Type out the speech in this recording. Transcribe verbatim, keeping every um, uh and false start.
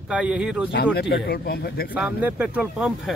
का यही रोजी रोटी है। पेट्रोल पंप है, सामने पेट्रोल पंप है।